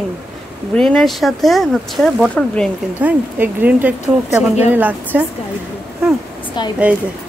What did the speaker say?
গ্রিনের সাথে হচ্ছে বটল গ্রিন কিন্তু, হ্যাঁ এই গ্রিনটা একটু কেমন জানি লাগছে। হ্যাঁ, এই যে।